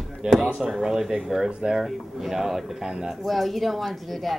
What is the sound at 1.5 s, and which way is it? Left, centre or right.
Speech, right.